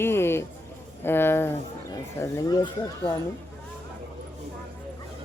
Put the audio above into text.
Lingeshwara Swamy.